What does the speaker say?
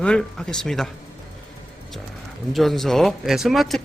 하겠습니다. 자, 운전석, 예, 스마트.